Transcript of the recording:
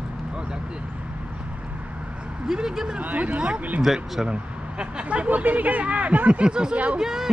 Oh, that's it. Di binigyan mo ng food, ha? Hindi, isa lang. Pag mo binigay, lahat yan susunod yan.